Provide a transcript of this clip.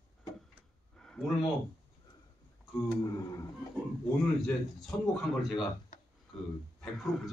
오늘 뭐 오늘 이제 선곡한 걸 제가 100% 보지.